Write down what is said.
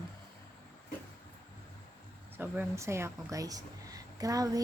Sobrang saya ko, guys. Grabe.